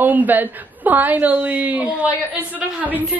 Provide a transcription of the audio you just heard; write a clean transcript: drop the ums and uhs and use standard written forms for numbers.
Own bed, finally. Oh my god, instead of having to